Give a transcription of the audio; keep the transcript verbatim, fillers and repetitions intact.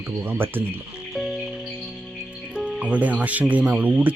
പോകാൻ പറ്റുന്നില്ല. അവളുടെ ആശങ്കയും അവൾ ഓടി.